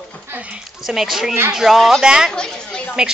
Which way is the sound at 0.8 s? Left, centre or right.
Centre.